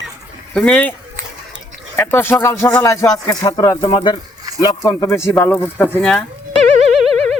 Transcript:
তুমি এত সকাল সকাল আইছো আজকে, ছাত্ররা তোমাদের লক্ষণ তো বেশি ভালো বুঝতেছি না।